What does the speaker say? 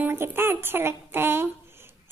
कितना अच्छा लगता है।